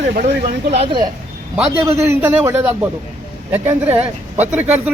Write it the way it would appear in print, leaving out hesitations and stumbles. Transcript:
ಬಡವರಿಗೆ ಅನುಕೂಲ ಆದರೆ ಮಾಧ್ಯಮದಿಂದಲೇ ಒಳ್ಳೇದಾಗ್ಬೋದು. ಯಾಕೆಂದರೆ ಪತ್ರಕರ್ತರು.